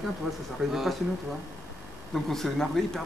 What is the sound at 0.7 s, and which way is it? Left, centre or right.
Speech, centre.